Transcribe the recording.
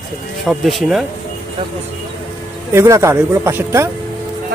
সব দেশি না? এগুলা কার? এগুলো পাশেরটা?